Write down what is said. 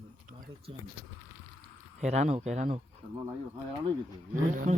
হেরান হোক, হেরান হোক। হেরান হয়ে গেছে।